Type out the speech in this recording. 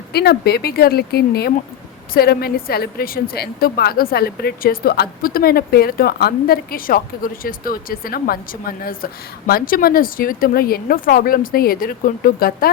పుట్టిన baby గర్ల్కి name ceremony celebrations ఎంతో బాగా సెలబ్రేట్ చేస్తూ అద్భుతమైన పేరుతో అందరికీ షాక్కి గురి చేస్తూ వచ్చేసిన మంచు మనోజ్. మంచు మనోజ్ జీవితంలో ఎన్నో ప్రాబ్లమ్స్ని ఎదుర్కొంటూ గత